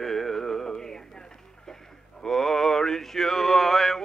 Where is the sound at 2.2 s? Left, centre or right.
Centre.